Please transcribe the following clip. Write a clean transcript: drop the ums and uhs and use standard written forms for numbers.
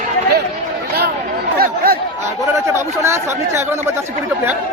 আর গোলে রয়েছে বাবু সোনা, শট নিচ্ছে 11 নম্বর জার্সি পরিত প্লেয়ার।